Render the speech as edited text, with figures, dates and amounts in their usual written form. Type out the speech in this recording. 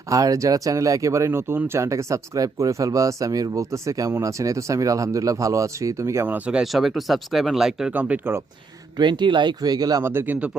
আর যারা চ্যানেলে একেবারে নতুন, চ্যানেলটাকে সাবস্ক্রাইব করে ফেলবা। সামির বলতেছে কেমন আছেন? এই তো সামির, আলহামদুলিল্লাহ ভালো আছি, তুমি কেমন আছো? গাইস সবাই একটু সাবস্ক্রাইব এন্ড লাইকটা কমপ্লিট করো। 20 লাইক হয়ে গেলে আমাদের কিন্তু।